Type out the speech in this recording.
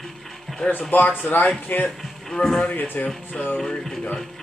There's a box that I can't remember how to get to, so we're gonna keep going.